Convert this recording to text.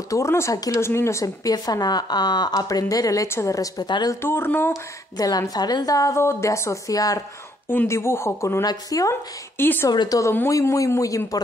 Turnos. Aquí los niños empiezan a aprender el hecho de respetar el turno, de lanzar el dado, de asociar un dibujo con una acción y, sobre todo, muy, muy, muy importante.